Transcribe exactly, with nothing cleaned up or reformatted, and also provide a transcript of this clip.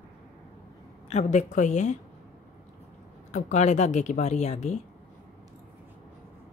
अब देखो ये अब काले धागे की बारी आ गई।